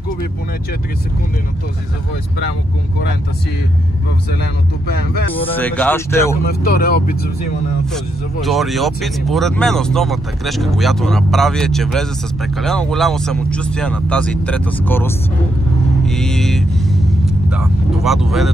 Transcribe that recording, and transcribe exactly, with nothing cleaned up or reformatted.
Губи поне четири секунди на този завой спрямо конкурента си в зеленото Б М В. Сега ще изчакаме втория опит за взимане на този завой. Втори опит, според мен основната грешка, която направи, е, че влезе с прекалено голямо самочувствие на тази трета скорост и да, това доведе